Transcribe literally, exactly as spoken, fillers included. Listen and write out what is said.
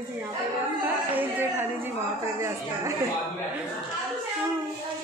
जी यहाँ पे व्यस्त है, एक जेठानी जी वहाँ पे व्यस्त है।